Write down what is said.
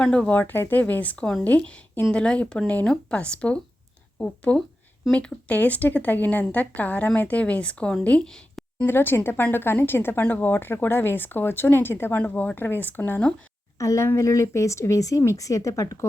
చింతపండు వాటర్ అయితే వేసుకోండి. ఇందులో ఇప్పుడు నేను పసుపు, ఉప్పు, మీకు టేస్ట్కి తగినంత కారం అయితే వేసుకోండి. ఇందులో చింతపండు కానీ చింతపండు వాటర్ కూడా వేసుకోవచ్చు. నేను చింతపండు వాటర్ వేసుకున్నాను. అల్లం వెల్లుల్లి పేస్ట్ వేసి మిక్సీ అయితే పట్టుకో.